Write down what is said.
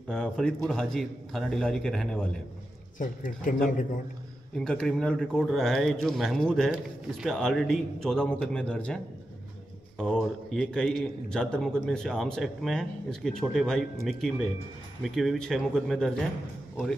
फरीदपुर हाजी थाना डिलारी के रहने वाले हैं। Sir, criminal record? इनका क्रिमिनल रिकॉर्ड रहा है, जो महमूद है इस पर ऑलरेडी 14 मुकदमे दर्ज हैं और ये कई ज़्यादातर मुकदमे इसे आर्म्स एक्ट में है। इसके छोटे भाई मिक्की में भी 6 मुकदमे दर्ज हैं और।